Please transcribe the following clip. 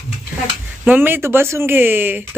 Mummy, तू बसून घे.